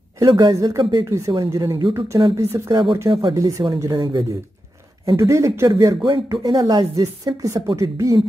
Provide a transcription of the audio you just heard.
Hello guys, welcome back to Civil Engineering YouTube channel. Please subscribe our channel for daily civil engineering videos. In today's lecture, we are going to analyze this simply supported beam.